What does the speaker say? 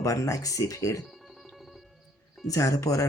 নাকছে ফের। যার পরা।